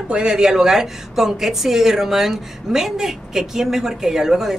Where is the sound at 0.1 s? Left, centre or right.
Centre.